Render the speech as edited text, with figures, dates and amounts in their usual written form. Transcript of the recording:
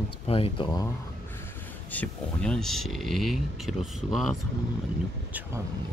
스파이더 15년식 키로수가 36,000.